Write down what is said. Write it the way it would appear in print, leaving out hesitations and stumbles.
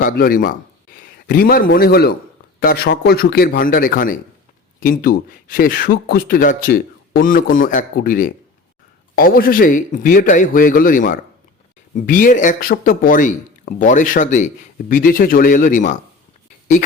কাঁদল রিমা। রিমার মনে হলো তার সকল সুখের ভাণ্ডার এখানে, কিন্তু সে সুখ খুঁজতে যাচ্ছে অন্য কোনো এক কুটিরে। অবশেষে বিয়েটাই হয়ে গেল রিমার। বিয়ের এক সপ্তাহ পরেই বরের সাথে বিদেশে চলে এলো রিমা।